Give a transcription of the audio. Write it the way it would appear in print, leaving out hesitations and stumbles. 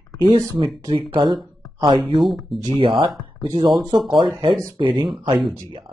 Asymmetrical IUGR, which is also called head sparing IUGR.